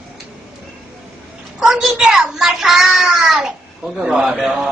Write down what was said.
ဘုန်းကြီးပြောမှတ်ထားတဲ့ ဟုတ်ကဲ့ပါဗျာ။